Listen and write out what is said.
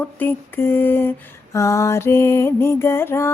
மூர்த்திக்கு ஆரே நிகரா.